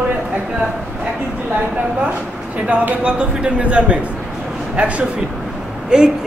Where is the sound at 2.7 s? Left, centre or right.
Right.